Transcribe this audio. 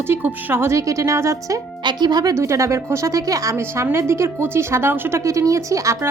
খুব সহজেই কেটে নেওয়া যাচ্ছে। একইভাবে দুইটা ডাবের খোসা থেকে আমি সামনের দিকের কচি সাদা অংশটা কেটে নিয়েছি। আপনারা